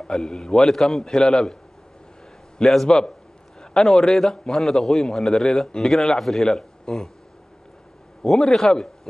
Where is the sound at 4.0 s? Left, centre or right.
Centre.